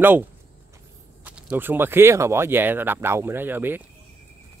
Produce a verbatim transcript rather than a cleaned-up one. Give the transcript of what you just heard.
Lu. Lu xuống ba khía họ bỏ về rồi đập đầu mình nó cho biết.